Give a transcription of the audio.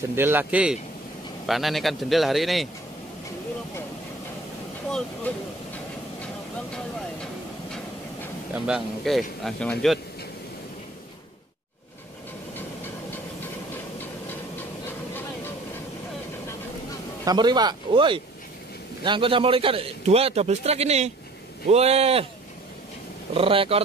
Jendil lagi. Panen ikan jendil hari ini. Gambang, oke, langsung lanjut. Campur iwak, woi. Nyangkut campur ikan, dua double strike ini. Woi. Rekor.